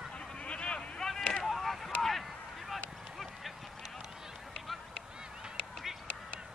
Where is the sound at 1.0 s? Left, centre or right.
Centre.